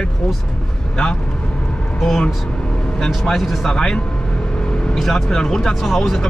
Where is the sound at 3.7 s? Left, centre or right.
Centre.